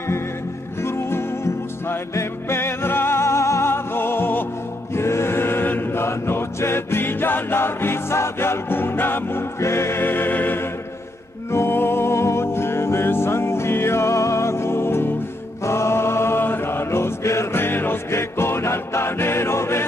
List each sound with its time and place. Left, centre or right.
0.8 s music: left
4.9 s choir: left
9.6 s music: left
15.6 s mantra: left